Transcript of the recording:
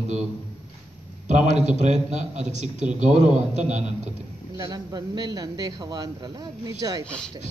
ಒಂದು ಪ್ರಾಮಾಣಿಕ ಪ್ರಯತ್ನ, ಅದಕ್ಕೆ ಸಿಗ್ತಿರೋ ಗೌರವ ಅಂತ ನಾನು ಅನ್ಕೋತೀನಿ. ಇಲ್ಲ, ನಾನು ಬಂದಮೇಲೆ ನಂದೇ ಹವಾ ಅಂದ್ರಲ್ಲ, ಅದು ನಿಜ ಆಯ್ತು ಅಷ್ಟೇ.